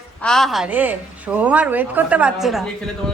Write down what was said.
আহারে, সোহম আর ওয়েট করতে পারছে না। খেলে।